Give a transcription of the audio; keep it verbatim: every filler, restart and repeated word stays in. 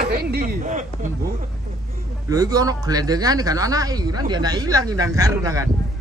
Endi? Embuh. Lho iki ono glendengane kan anake iki, nang anak ilang nang karo kan.